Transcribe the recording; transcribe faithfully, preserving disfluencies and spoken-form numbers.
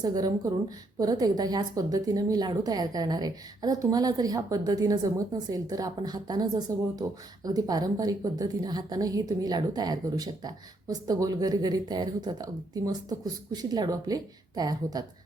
गरम करून परत एकदा ह्याच पद्धतीनं मी लाडू तयार करणार आहे. आता तुम्हाला जर ह्या पद्धतीनं जमत नसेल तर आपण हातानं जसं वळतो अगदी पारंपरिक पद्धतीनं हातानं हे तुम्ही लाडू तयार करू शकता. मस्त गोल गरगरीत तयार होतात, अगदी मस्त खुसखुशीत लाडू आपले तयार होतात.